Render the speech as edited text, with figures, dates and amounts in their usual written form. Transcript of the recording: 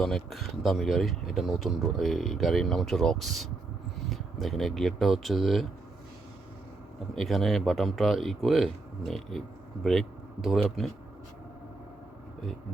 অনেক দামি গাড়ি, এটা নতুন। এই গাড়ির নাম হচ্ছে রক্স। দেখেন এই গিয়ারটা হচ্ছে যে এখানে বাটামটা করে আপনি ব্রেক ধরে আপনি।